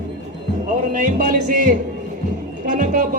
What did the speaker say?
ಅವರನ್ನು ಹಿಂಬಾಲಿಸಿ ಕನಕ.